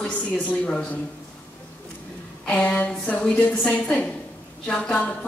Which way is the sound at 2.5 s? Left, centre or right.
Centre.